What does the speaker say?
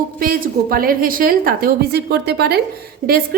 Page গোপালের হেসেল, তাতেও visit করতে পারেন।